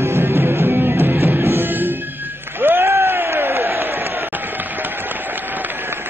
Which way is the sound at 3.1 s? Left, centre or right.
Right.